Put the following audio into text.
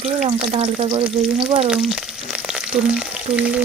দিয়ে লঙ্কাটা হালকা করে ভেজে নেবো। আর তুললে।